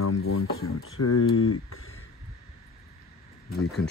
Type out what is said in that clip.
I'm going to take the